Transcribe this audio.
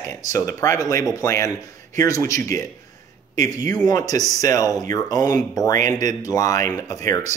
So the private label plan, here's what you get. If you want to sell your own branded line of hair